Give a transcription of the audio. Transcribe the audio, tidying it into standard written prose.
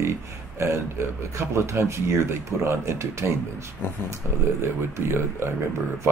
And a couple of times a year they put on entertainments. There would be, I remember a